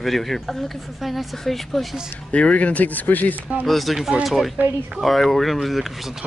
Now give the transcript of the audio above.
Video here. I'm looking for Five Nights at Freddy's plushies. You were going to take the squishies? Brother's looking for a toy. All right, well, we're going to be looking for some toys.